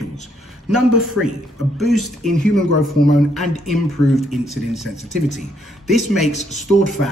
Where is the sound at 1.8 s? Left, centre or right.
Centre.